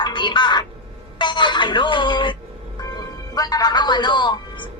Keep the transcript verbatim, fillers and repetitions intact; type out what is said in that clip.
Iba. Hello? Wala pa tong ano.